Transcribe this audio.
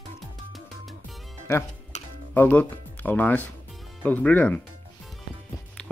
Yeah, all good, all nice, looks brilliant.